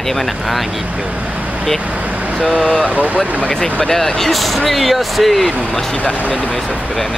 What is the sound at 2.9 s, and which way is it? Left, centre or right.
Speech, right.